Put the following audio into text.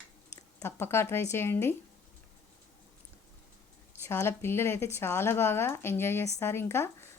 తప్పక ట్రై చేయండి. చాలా పిల్లలు అయితే చాలా బాగా ఎంజాయ్ చేస్తారు. ఇంకా.